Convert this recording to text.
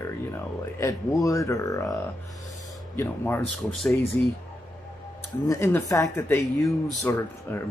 You know, Ed Wood or, you know, Martin Scorsese. And the fact that they use, or